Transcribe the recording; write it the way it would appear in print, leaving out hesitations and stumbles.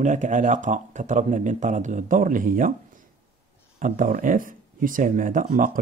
هناك علاقة كتربط ما بين التردد والدور اللي هي الدور F يساوي ماذا؟ ما.